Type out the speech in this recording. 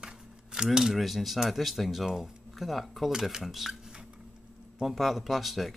room there is inside. This thing's all, look at that colour difference. One part of the plastic.